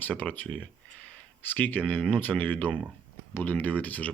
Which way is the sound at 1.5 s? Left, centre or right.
Left.